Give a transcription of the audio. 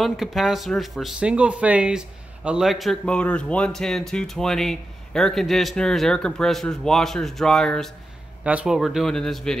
Capacitors for single phase electric motors, 110, 220, air conditioners, air compressors, washers, dryers. That's what we're doing in this video.